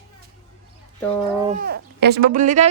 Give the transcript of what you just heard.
તો યશ બબુલ લીધા.